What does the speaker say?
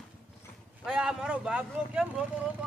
અય, આ મારો બાબલો કેમ રોતો રોતો?